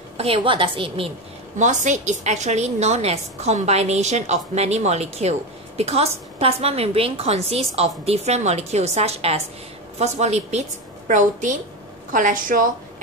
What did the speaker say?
Okay, what does it mean? Mosaic is actually known as combination of many molecules because plasma membrane consists of different molecules such as phospholipids, protein, cholesterol,